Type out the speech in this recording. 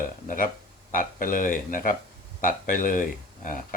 นะครับ ตัดไปเลยนะครับ ตัดไปเลย